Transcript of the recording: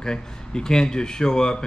Okay, you can't just show up.